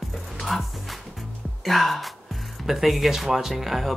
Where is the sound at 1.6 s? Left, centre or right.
Centre.